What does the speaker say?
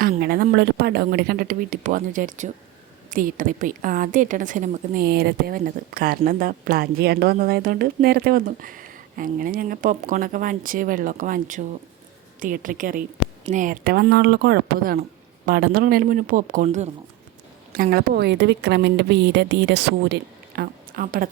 അങ്ങനെ നമ്മളൊരു പടവും കൂടി കണ്ടിട്ട് വീട്ടിൽ പോകാമെന്ന് വിചാരിച്ചു. തിയേറ്ററിൽ പോയി. ആദ്യമായിട്ടാണ് സിനിമക്ക് നേരത്തെ വന്നത്. കാരണം എന്താ, പ്ലാൻ ചെയ്യാണ്ട് വന്നതായതുകൊണ്ട് നേരത്തെ വന്നു. അങ്ങനെ ഞങ്ങൾ പോപ്കോണൊക്കെ വാങ്ങിച്ച് വെള്ളമൊക്കെ വാങ്ങിച്ചു തിയേറ്ററിൽ കയറി. നേരത്തെ വന്നാലുള്ള കുഴപ്പം ഇതാണ്, പടം തുടങ്ങുന്നതിന് മുന്നേ പോപ്കോൺ തീർന്നു. ഞങ്ങൾ പോയത് വിക്രമിന്റെ വീരധീര സൂര്യൻ ആ പടം.